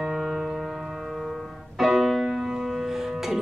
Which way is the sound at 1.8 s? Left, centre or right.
Centre.